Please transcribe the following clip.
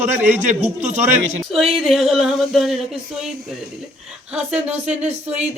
এই যে গুপ্তচরের শহীদ হয়ে গেল, আমার ধনেরাকে শহীদ করে দিলে, হাসান হোসেনের শহীদ।